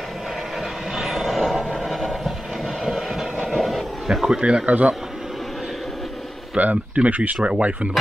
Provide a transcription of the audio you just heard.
How quickly that goes up. But do make sure you store it away from the